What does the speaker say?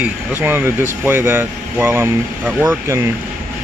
I just wanted to display that while I'm at work and